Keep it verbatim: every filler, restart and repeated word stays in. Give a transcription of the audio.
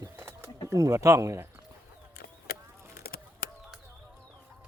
หนวดท่องนี่แหละ